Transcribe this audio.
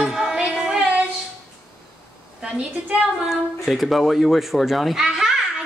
Make a wish. Don't need to tell Mom. Think about what you wish for, Johnny. Aha!